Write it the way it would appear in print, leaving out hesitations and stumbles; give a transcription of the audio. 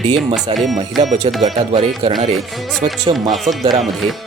DM मसाले महिला बचत गटाद्वारे करणारे स्वच्छ माफक दरामध्ये.